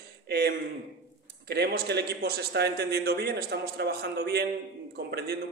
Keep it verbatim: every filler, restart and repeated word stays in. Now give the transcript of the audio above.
Eh, creemos que el equipo se está entendiendo bien, estamos trabajando bien, comprendiendo un